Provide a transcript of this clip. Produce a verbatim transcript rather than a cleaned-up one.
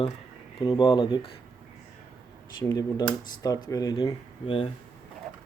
Bunu bağladık. Şimdi buradan start verelim ve.